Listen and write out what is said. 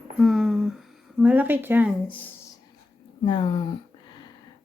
Malaki chance ng